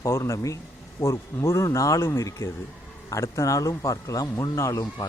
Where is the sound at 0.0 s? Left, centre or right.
Left.